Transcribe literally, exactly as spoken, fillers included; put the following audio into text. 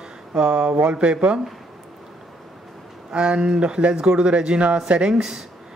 uh, wallpaper. And let's go to the Regina settings.